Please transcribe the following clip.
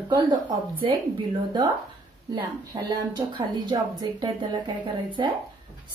Circle the object below the lamp. ह्या लॅम्पच्या खाली जे object आहे त्याला काय करायचं आहे?